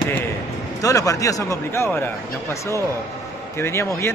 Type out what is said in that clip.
Todos los partidos son complicados ahora. Nos pasó que veníamos bien.